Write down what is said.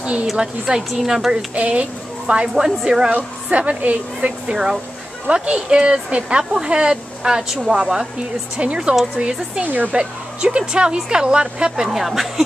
Lucky's ID number is A5107860. Lucky is an Applehead Chihuahua. He is 10 years old, so he is a senior, but you can tell he's got a lot of pep in him.